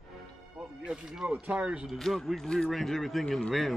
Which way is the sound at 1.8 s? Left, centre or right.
Centre.